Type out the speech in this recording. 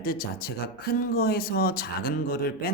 뜻 자체가 큰 거에서 작은 거를 뺀.